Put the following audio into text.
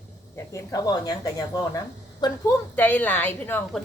อยากเห็นเขาเว้าหยังก็อยากเว้านำเพิ่นภูมิใจหลายพี่น้องเพิ่น